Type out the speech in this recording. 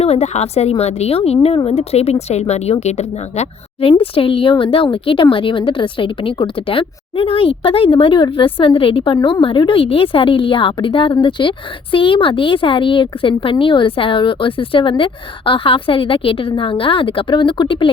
வந்து half saree மாதிரியும் இன்னொன்று வந்து ட்ரேப்பிங் ஸ்டைல் மாதிரியும் கேட்டிருந்தாங்க. ரெண்டு ஸ்டைல்லையும் வந்து அவங்க கேட்ட மாதிரியே வந்து ட்ரெஸ் ரெடி பண்ணி கொடுத்துட்டேன். என்னன்னா இப்போ தான் இந்த மாதிரி ஒரு ட்ரெஸ் வந்து ரெடி பண்ணோம், மறுபடியும் இதே saree இல்லையா, அப்படி தான் இருந்துச்சு. சேம் அதே சாரியை சென்ட் பண்ணி ஒரு சிஸ்டர் வந்து ஹாஃப் saree தான் கேட்டிருந்தாங்க. அதுக்கப்புறம் வந்து குட்டி பிள்ளை.